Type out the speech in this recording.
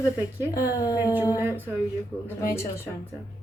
Peki bir cümle söyleyecek olursam Bulmaya çalışıyorum. kitapta.